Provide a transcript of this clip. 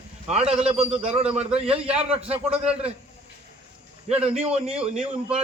ಹಾಡಗಲೇ ಬಂದು ದರೋಡೆ ಮಾಡಿದ್ರೆ ಎಲ್ಲಿ ಯಾರು ರಕ್ಷಣೆ ಕೊಡೋದು ಹೇಳ್ರಿ? ಹೇಳ್ರಿ ನೀವು. ನೀವು ನೀವು.